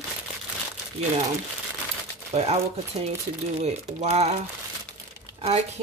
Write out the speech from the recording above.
You know, but I will continue to do it while I can.